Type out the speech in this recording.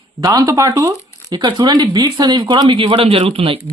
దాంతో పాటు ఇక్కడ చూడండి, బీడ్స్ అనేవి కూడా మీకు ఇవ్వడం జరుగుతున్నాయి.